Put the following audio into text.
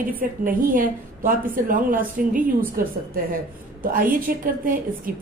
Effect नहीं है, तो आप इसे लॉन्ग लास्टिंग भी यूज कर सकते हैं। तो आइए चेक करते हैं इसकी।